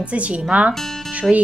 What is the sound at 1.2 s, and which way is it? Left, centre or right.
Speech, centre.